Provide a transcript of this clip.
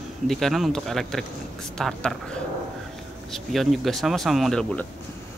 Di kanan untuk electric starter. Spion juga sama-sama model bulat.